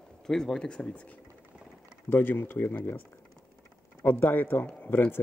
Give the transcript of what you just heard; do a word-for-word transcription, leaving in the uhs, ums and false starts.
Tu jest Wojtek Sawicki. Dojdzie mu tu jedna gwiazdka. Oddaję to w ręce.